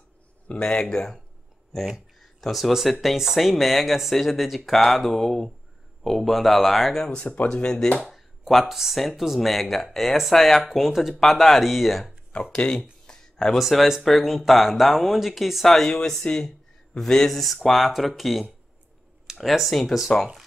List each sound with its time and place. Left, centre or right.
0.5 s speech: centre
7.1 s speech: centre
8.1 s speech: centre
10.6 s speech: centre
12.5 s speech: centre
13.0 s a sound: centre
13.6 s speech: centre